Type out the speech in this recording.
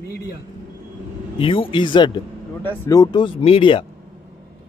Media. UEZ Lotus Media.